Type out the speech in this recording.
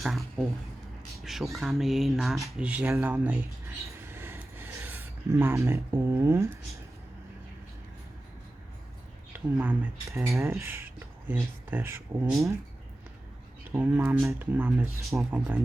U. Szukamy jej na zielonej. Mamy U. Tu mamy też, tu jest też U. Tu mamy słowo.